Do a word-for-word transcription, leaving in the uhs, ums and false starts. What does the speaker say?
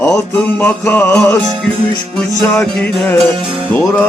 Altın makas, gümüş bıçak ile doğra.